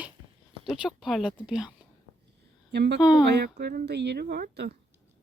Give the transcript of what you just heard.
Dur, çok parladı bir an. Yani bak, bu ayaklarında yeri var da.